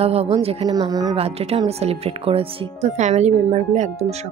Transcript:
ভবন, যেখানে মামামের বার্থডেটা আমরা সেলিব্রেট করেছি। তো ফ্যামিলি মেম্বারগুলো একদম সব।